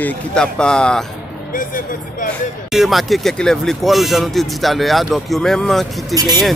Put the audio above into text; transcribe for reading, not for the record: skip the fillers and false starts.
Ki t ap. Te remake kèk elèv lekòl, jan nou te di talè a, donk yo menm ki te genyen.